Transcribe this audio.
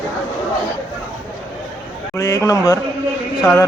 एक नंबर साधारण.